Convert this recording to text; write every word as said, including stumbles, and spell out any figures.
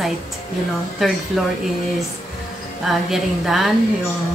Site, you know, third floor is uh, getting done. Yung